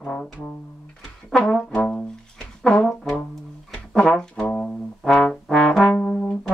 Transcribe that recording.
(no speech)